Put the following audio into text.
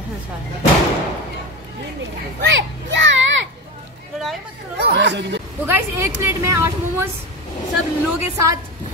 लड़ाई मत करो। तो गाइस एक प्लेट में 8 मोमोज सब लोगों के साथ।